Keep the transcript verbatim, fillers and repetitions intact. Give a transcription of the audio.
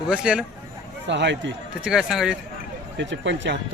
बसलेलं? सहा आहे ती. त्याचे काय सांगायचे? त्याचे पंच्याहत्तर.